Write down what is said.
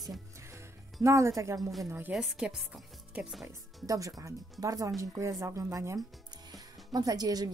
No ale tak jak mówię, no jest kiepsko. Kiepsko jest. Dobrze, kochani, bardzo Wam dziękuję za oglądanie. Mam nadzieję, że mi